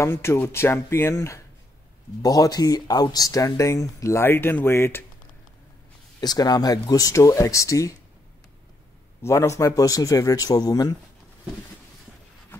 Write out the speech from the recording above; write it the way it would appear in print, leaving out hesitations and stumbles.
Come to Champion, बहुत ही outstanding light and wait. इसका नाम है Gusto XT, one of my personal favourites for women.